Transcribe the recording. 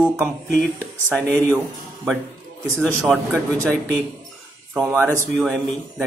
Complete scenario, but this is a shortcut which I take from RSVO ME,